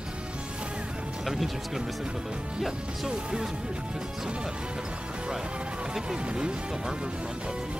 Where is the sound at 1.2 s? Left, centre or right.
Centre.